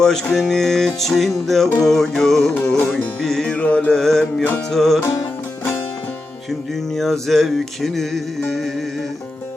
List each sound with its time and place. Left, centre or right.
0.0 s music: centre
2.6 s music: left
3.2 s music: centre
3.5 s mantra: centre
3.8 s music: centre
6.7 s music: centre